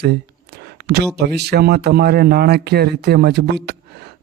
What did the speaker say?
જો ભવિષ્યમાં તમારે નાણાકીય રીતે મજબૂત.